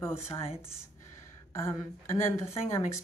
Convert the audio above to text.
Both sides. And then the thing I'm